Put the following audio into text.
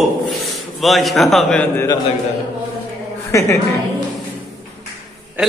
भाई यहाँ पे अंधेरा लग रहा है।